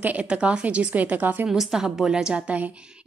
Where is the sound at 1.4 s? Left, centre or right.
Centre.